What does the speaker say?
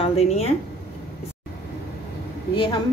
डाल देनी है। ये हम।